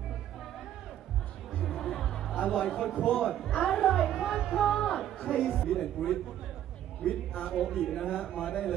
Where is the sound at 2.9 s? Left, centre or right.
Left.